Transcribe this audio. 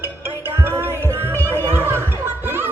ไม่ได้นะ ไม่ได้